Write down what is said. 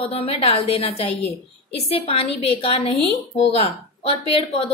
पौधों में डाल देना चाहिए। इससे पानी बेकार नहीं होगा और पेड़ पौधों।